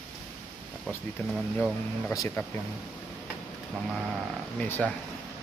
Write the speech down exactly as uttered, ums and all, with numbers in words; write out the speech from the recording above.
Tapos dito naman yung nakaset up yung mga mesa.